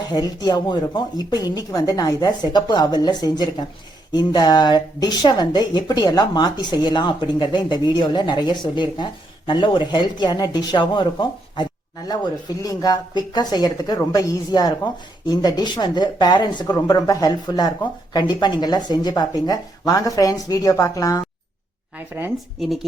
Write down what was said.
ஹெல்த்தியாகவும் இருக்கும். இப்போ இன்னைக்கு வந்து நான் இதை சிகப்பு அவல்ல செஞ்சிருக்கேன். இந்த டிஷ்ஷை வந்து எப்படியெல்லாம் மாத்தி செய்யலாம் அப்படிங்கறத இந்த வீடியோவில் நிறைய சொல்லியிருக்கேன். நல்ல ஒரு ஹெல்த்தியான டிஷ்ஷாகவும் இருக்கும். அது நல்ல ஒரு ஃபில்லிங்கா குவிக்கா செய்யறதுக்கு ரொம்ப ஈஸியா இருக்கும். இந்த டிஷ் வந்து பேரண்ட்ஸுக்கு ரொம்ப ரொம்ப ஹெல்ப்ஃபுல்லா இருக்கும். கண்டிப்பா நீங்க எல்லாம் செஞ்சு பார்ப்பீங்க. வாங்க ஃப்ரெண்ட்ஸ், வீடியோ பார்க்கலாம். ஹாய் ஃப்ரெண்ட்ஸ், இன்னைக்கு